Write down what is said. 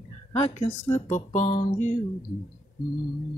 I can slip up on you.